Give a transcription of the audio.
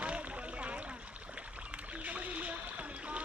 ก็ไม่ได้เลือก